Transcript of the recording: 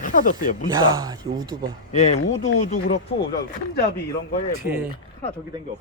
하나도 없어요. 문짝. 야, 이 우드 봐. 예, 우드도 그렇고 저 손잡이 이런 거에 뭐 뒤에. 하나 저기 된 게 없어요.